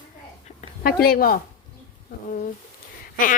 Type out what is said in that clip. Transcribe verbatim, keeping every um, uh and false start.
พักกิเล็กบ่ อืม ให้